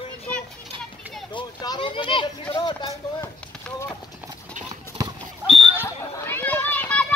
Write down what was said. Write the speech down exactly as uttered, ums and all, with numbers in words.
दो चार और करने, जल्दी करो, टाइम तो है।